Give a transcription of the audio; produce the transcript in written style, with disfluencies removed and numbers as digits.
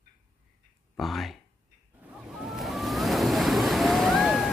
Bye.